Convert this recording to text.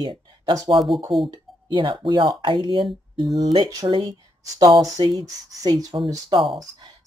That's why we're called, you know, we are alien, literally star seeds, seeds from the stars.